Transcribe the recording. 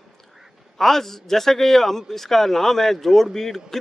आज जैसा कि हम इसका नाम है जोड़बीड़।